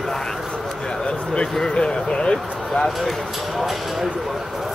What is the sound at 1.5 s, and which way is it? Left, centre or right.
Speech, centre.